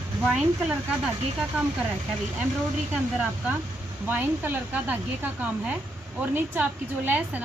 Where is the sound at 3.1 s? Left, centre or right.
Right.